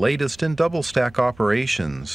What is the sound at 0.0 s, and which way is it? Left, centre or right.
Speech, centre.